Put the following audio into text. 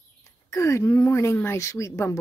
Good morning, my sweet bumble.